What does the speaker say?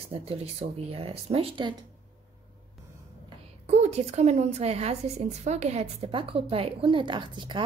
Natürlich so, wie ihr es möchtet. Gut, jetzt kommen unsere Hasis ins vorgeheizte Backrohr bei 180 Grad.